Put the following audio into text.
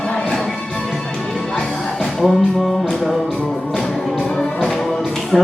온몸으로.